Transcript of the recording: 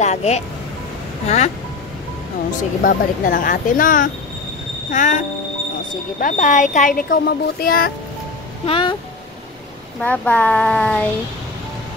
Lagi? Ha? Oh, sige, babalik na lang ate, no? Ha? Oh, sige, bye-bye. Kain ikaw mabuti, ha? Ha? Bye-bye.